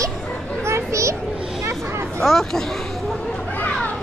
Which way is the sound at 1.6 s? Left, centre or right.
Right.